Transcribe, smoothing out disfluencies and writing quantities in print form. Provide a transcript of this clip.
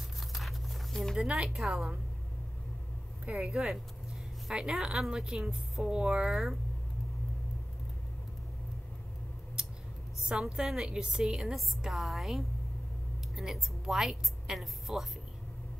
In the night column. Very good. All right, now I'm looking for something that you see in the sky, and it's white and fluffy.